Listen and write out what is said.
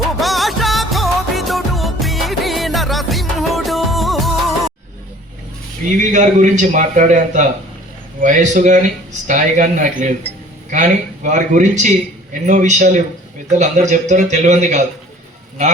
భాషా కోవిదుడు పివి నరసింహుడు. పివి గారి గురించి మాట్లాడేంత వయస్సు కానీ స్థాయి కానీ నాకు లేదు. కానీ వారి గురించి ఎన్నో విషయాలు పెద్దలు అందరూ చెప్తారో తెలియంది కాదు. నా.